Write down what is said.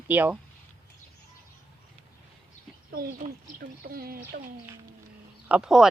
เดียว ตุงตุงตุงตุงตุง ข้าวโพด